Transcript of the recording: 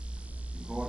En kort.